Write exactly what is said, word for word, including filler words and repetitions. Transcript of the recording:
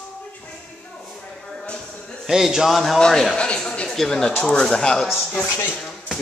Hey, John, how are you? Giving a tour of the house. Okay.